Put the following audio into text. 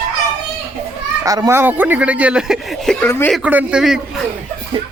अरे मामा कोणीकडे गेलं? इकडं मी इकडून तुम्ही.